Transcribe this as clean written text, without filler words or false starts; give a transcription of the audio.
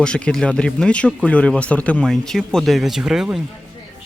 Кошики для дрібничок, кольори в асортименті по 9 гривень.